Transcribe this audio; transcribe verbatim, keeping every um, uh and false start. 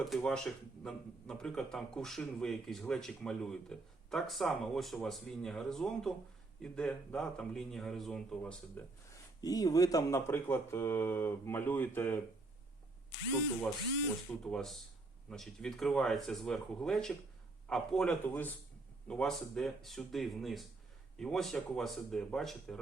Ваших, на- наприклад, там кувшин, ви якийсь глечик малюєте. Так само ось у вас лінія горизонту іде, да, там лінія горизонту у вас іде. І ви там, наприклад, е, малюєте, тут у вас, ось тут у вас, значить, відкривається зверху глечик, а погляд у вас, у вас іде сюди вниз. І ось як у вас іде, бачите?